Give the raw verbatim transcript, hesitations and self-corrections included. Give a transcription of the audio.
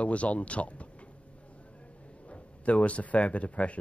Was on top. There was a fair bit of pressure.